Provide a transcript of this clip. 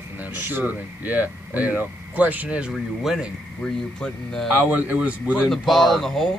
And I'm assuming. Yeah, you know. Question is, were you winning? Were you putting the It was within the ball in the hole?